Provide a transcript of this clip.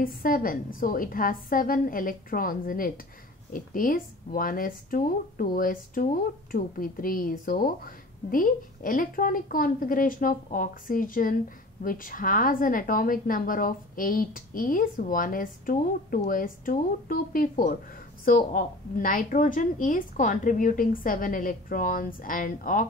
7. So it has 7 electrons in it. It is 1s2, 2s2, 2p3. So the electronic configuration of oxygen, which has an atomic number of 8, is 1s2, 2s2, 2p4. So nitrogen is contributing 7 electrons and